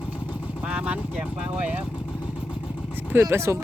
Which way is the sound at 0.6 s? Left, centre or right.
Centre.